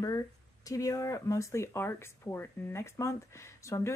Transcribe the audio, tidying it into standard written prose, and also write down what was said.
TBR, mostly ARCs for next month. So I'm doing